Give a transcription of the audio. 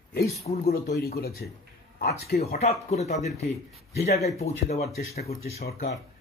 এই স্কুলগুলো তৈরি করেছে। আজকে হঠাৎ করে তাদেরকে যে জায়গায় পৌঁছে দেওয়ার চেষ্টা করছে সরকার।